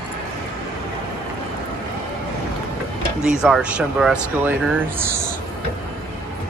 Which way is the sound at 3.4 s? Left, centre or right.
Centre.